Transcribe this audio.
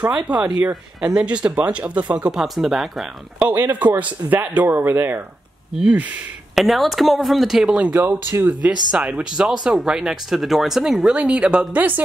Tripod here, and then just a bunch of the Funko Pops in the background. Oh, and of course, that door over there. Yeesh. And now let's come over from the table and go to this side, which is also right next to the door. And something really neat about this